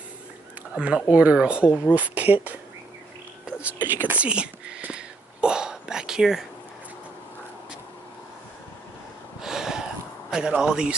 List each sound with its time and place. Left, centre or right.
0.7 s a man's voice: centre
9.4 s a sound: centre
10.3 s a man's voice: centre